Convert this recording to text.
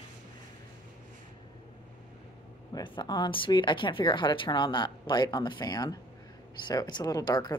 With the ensuite. I can't figure out how to turn on that light on the fan, so it's a little darker.